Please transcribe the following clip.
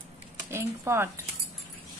Ink pot.